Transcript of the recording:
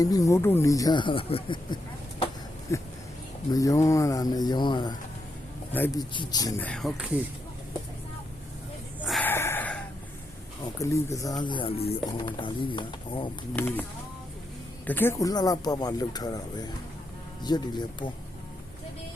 ပြီးငုတ်တုတ်နေကြရတာပဲ။မရောင်းရတာနဲ့ရောင်းရတာလိုက်ပြီးကြည့်ချင်တယ်ဟုတ်ကဲ့။ဟောကလေးကစားစရာလေးအော်ဒါလေးတွေကအော်ဘူးလေးတွေတကယ်ကိုလှလှပပလှုပ်ထားတာပဲ။ရက်တွေလည်းပေါ်။